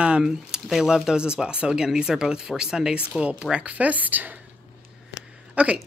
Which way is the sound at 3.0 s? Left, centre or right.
Right.